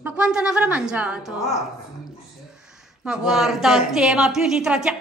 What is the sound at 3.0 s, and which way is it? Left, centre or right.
A woman's voice, centre.